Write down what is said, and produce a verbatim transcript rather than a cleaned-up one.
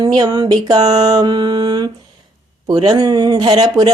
ಅಂಬಿಕಾಂ. Purandara.